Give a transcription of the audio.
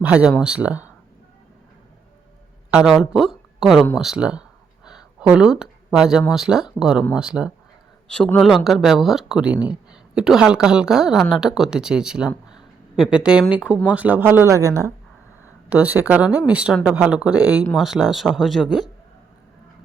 ভাজা মশলা আর অল্প গরম মশলা। হলুদ, ভাজা মশলা, গরম মশলা। শুকনো লঙ্কার ব্যবহার করিনি, একটু হালকা হালকা রান্নাটা করতে চেয়েছিলাম। পেঁপেতে এমনি খুব মশলা ভালো লাগে না, তো সে কারণে মিশ্রণটা ভালো করে এই মশলা সহযোগে।